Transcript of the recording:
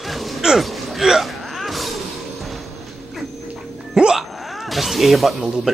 Press the A button a little bit